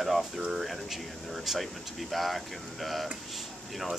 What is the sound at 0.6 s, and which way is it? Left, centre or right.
Speech, centre.